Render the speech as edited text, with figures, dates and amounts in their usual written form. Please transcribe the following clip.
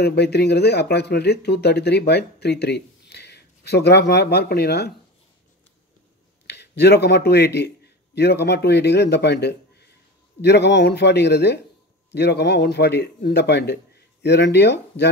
By 3ங்கிறது approximately 233.33. So graph mark பண்ணிங்கன்னா 0, 280, 0, 280ங்கிறது இந்த point, 0, 140ங்கிறது 0, 140 இந்த பாயிண்ட்டு. இது ரெண்டையும்.